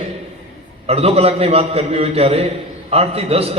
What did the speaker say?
અડધો કલાકની વાત કરવી હોય ત્યારે 8થી 10.